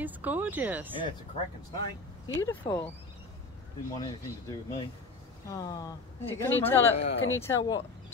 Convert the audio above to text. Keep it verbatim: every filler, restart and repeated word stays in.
It's gorgeous. Yeah, it's a cracking snake. Beautiful. Didn't want anything to do with me. Oh, can you, go, mate. tell it? Can you tell what?